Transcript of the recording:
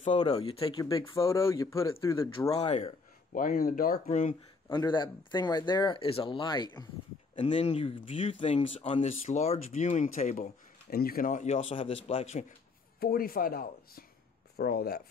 Photo. You take your big photo, you put it through the dryer. While you're in the dark room, under that thing right there is a light. And then you view things on this large viewing table. And you also have this black screen. $45 for all that.